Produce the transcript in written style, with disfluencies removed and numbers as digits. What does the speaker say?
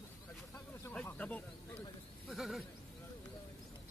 はい、ダボ。